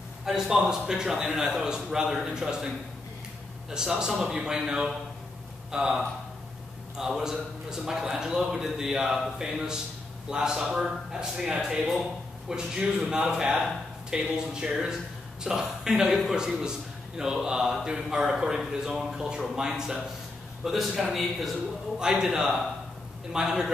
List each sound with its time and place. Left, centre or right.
0.2 s a man's voice: centre
3.7 s a man's voice: centre
21.9 s a man's voice: centre